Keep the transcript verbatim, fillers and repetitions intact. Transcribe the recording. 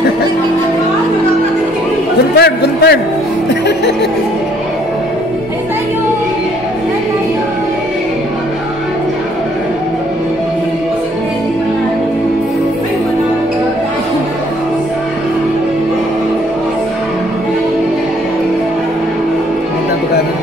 Confirm, confirm. Ay tayo! Ay tayo! Maganda.